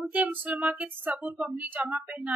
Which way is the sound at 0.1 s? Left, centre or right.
Right.